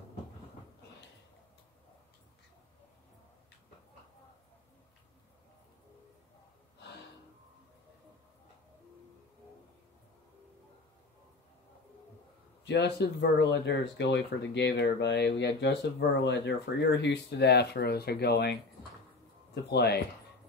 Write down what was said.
Justin Verlander is going for the game, everybody. We got Justin Verlander for your Houston Astros are going to play.